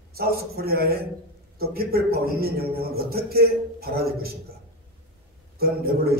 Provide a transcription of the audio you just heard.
South Korea의 그 people power 인민혁명은 어떻게 발화될 것인가? 그건 revolution.